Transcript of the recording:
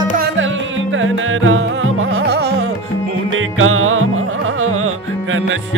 Nandana Rama Muni Kama.